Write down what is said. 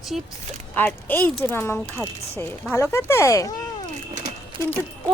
Chips. আর এই যে মামাম খাচ্ছে, ভালো খেতে কিন্তু।